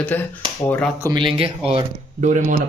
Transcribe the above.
लेते हैं और रात को मिलेंगे। और डोरेमोन।